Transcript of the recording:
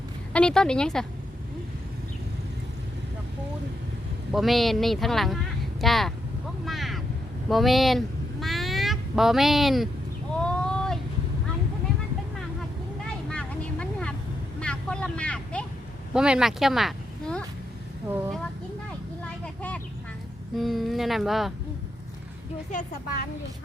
อันนี้ต้นอีหยังซะ ดอกคูณ บ่แม่นนี่ทางหลัง จ้า ก็หมาก บ่แม่น หมาก บ่แม่น โอ้ย อันคนนี้มันเป็นหมากหากินได้หมากอันนี้มันหาหมากคนละหมากเด้ บ่แม่นหมากเขี้ยวหมาก เฮ้อ โอ้ แต่ว่ากินได้กินไรก็แค่หมาก อืมแนวนั้นบ่ อยู่เทศบาลอยู่